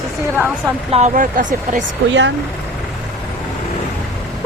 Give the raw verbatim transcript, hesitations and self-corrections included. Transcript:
Sisira ang sunflower kasi presko yan.